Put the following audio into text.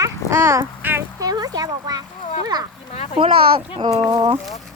อ่า อ่านให้หัวเสียบอกว่าหูหลอก หูหลอกโอ้